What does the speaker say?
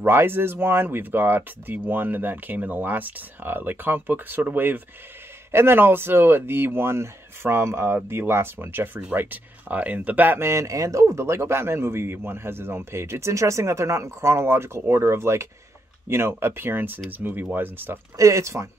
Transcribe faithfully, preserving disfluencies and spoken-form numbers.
Rises one. We've got the one that came in the last uh, like comic book sort of wave. And then also the one from uh, the last one, Jeffrey Wright, uh, in the Batman, and oh, the Lego Batman movie one has his own page. It's interesting that they're not in chronological order of like, you know, appearances, movie-wise and stuff. It's fine.